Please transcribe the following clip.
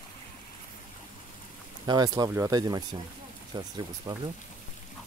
Давай словлю. Отойди, Максим. Сейчас рыбу словлю.